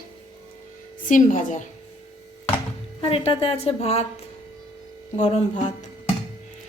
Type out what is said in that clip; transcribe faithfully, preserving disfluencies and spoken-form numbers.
সিম ভাজা, আর এটাতে আছে ভাত, গরম ভাত।